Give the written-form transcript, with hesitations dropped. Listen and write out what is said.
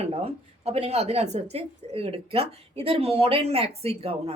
ഉണ്ടാവും. അപ്പോൾ നിങ്ങൾ അതിനനുസരിച്ച് എടുക്കുക. ഇതൊരു മോഡേൺ മാക്സി ഗൗണാണ്.